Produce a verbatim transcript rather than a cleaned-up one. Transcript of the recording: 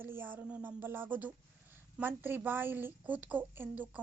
ಯಾರನ್ನೂ ನಂಬಲಾಗದು. ಮಂತ್ರಿ ಬಾ ಇಲ್ಲಿ ಕೂತ್ಕೊ ಎಂದು.